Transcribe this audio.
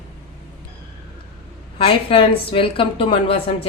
Hi friends, welcome to Manvasam.